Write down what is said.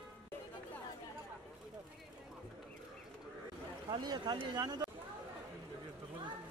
खाली है, खाली है, जाने दो।